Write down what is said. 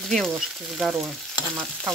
2 ложки с горой.